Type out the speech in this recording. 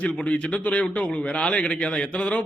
பண்ணுவீங்க? சின்னத்துறையை விட்டு உங்களுக்கு வேற ஆளே கிடைக்காதா? எத்தனை தடவை?